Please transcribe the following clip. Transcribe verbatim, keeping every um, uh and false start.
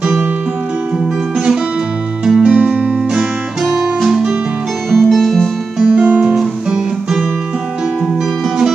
(no speech)